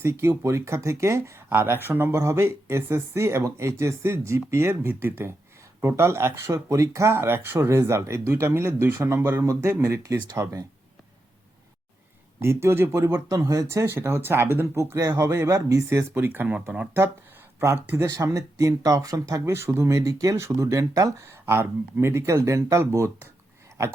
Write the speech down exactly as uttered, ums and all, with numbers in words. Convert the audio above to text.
CQ পরীক্ষা থেকে, আর একশো নম্বর হবে এসএসসি এবং এইচএসসি জিপিএর ভিত্তিতে। টোটাল একশো পরীক্ষা আর একশো রেজাল্ট, এই দুইটা মিলে দুইশো নম্বরের মধ্যে মেরিট লিস্ট হবে। দ্বিতীয় যে পরিবর্তন হয়েছে সেটা হচ্ছে আবেদন প্রক্রিয়ায় হবে এবার বিসিএস পরীক্ষার মতন, অর্থাৎ প্রার্থীদের সামনে তিনটা অপশন থাকবে, শুধু মেডিকেল, শুধু ডেন্টাল আর medical dental both.